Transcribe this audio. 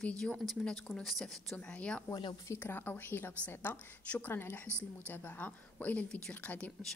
فيديو نتمنى تكونوا استفدتوا معايا ولو بفكره او حيله بسيطة. شكرا على حسن المتابعة وإلى الفيديو القادم ان شاء.